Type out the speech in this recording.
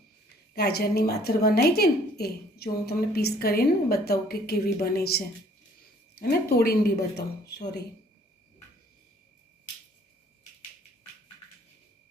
ગાજરની માથર બનાવી હતી ને એ જો હું તમને પીસ કરીને બતાવું કે કેવી બની છે અને તોડીને બી બતાવું, સોરી.